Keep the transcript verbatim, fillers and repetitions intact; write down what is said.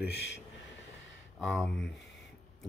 Um.